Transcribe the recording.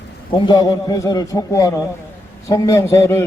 동작원 폐쇄를 촉구하는 성명서를.